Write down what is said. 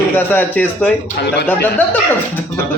कसा चेचतोय, धब धब धब धब धब धब.